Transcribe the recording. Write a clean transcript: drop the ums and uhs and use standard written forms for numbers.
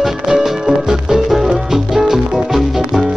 (no speech)